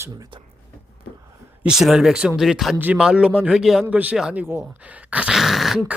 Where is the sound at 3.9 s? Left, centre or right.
Centre.